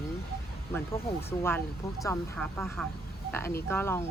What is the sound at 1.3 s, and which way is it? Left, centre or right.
Speech, centre.